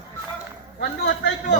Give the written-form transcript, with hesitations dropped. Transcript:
1 ಹತ್ತೈತು.